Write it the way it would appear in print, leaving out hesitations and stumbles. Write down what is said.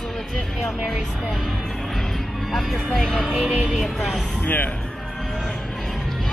A legit Hail Mary spin after playing at 880 abreast. Yeah.